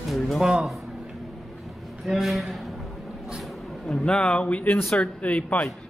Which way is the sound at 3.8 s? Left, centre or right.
Centre.